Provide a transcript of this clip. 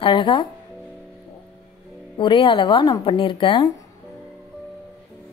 அழகாக ஒரே அளவாக நான் பண்ணியிருக்கேன்.